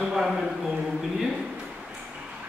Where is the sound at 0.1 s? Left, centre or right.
Centre.